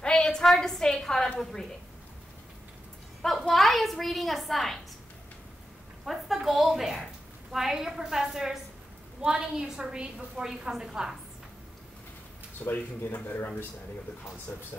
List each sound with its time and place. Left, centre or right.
0.0 s a sound: centre
1.4 s a woman's voice: centre
3.4 s a child's voice: centre
6.0 s a woman's voice: centre
12.6 s speech: left
14.5 s speech: left